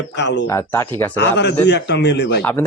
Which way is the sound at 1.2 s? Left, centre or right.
Left.